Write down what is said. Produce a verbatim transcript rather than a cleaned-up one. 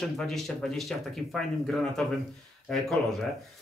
dwadzieścia dwadzieścia w takim fajnym granatowym kolorze.